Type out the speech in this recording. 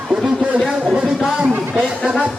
ผู้ที่ช่วยเลี้ยงโคที่จอมเตะนะครับ